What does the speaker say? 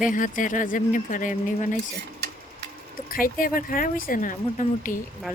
হাতেরা যেমনি পারে এমনি বানাইছে। তো খাইতে আবার খারাপ হয়েছে না, মোটামুটি ভালো।